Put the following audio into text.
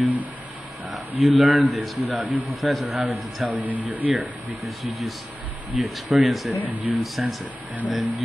You learn this without your professor having to tell you in your ear, because you experience it and you sense it, and then.